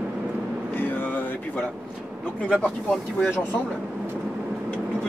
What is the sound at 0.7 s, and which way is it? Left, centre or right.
Vehicle, left.